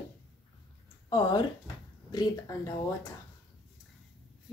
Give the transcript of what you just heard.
Or breathe underwater.